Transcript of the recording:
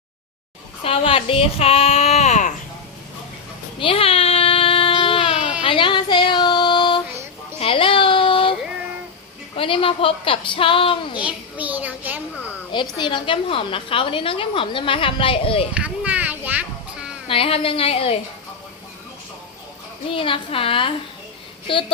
สวัสดีค่ะ 你好 안녕하세요 Hello วันนี้มาพบกับช่อง FC น้องแก้มหอม FC น้องแก้มหอมนะคะ วันนี้น้องแก้มหอมจะมาทำอะไรเอ่ย ทำหน้ายักษ์ค่ะ ไหนทำยังไงเอ่ย นี่นะคะ คือ